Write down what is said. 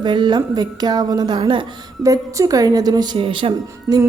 വെള്ളം വെക്കാവുന്നതാണ്. വെച്ചു കഴിഞ്ഞതിനു ശേഷം നിങ്ങൾ